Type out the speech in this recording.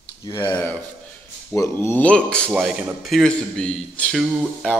You have what looks like and appears to be two